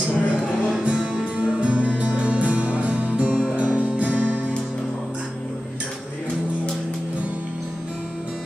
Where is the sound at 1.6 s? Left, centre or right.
Right.